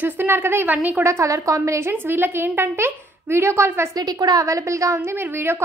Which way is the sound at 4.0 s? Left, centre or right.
Right.